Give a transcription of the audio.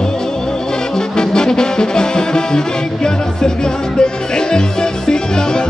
Para llegar a ser grande se necesitaba.